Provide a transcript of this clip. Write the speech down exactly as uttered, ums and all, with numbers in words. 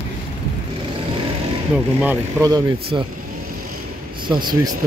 Mnogo malih prodavnica sa svih strana.